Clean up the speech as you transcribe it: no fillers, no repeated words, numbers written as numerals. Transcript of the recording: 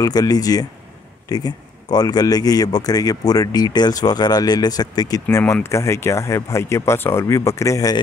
कर लीजिए, ठीक है। कॉल कर लेके ये बकरे के पूरे डिटेल्स वगैरह ले ले सकते, कितने मंथ का है, क्या है। भाई के पास और भी बकरे हैं।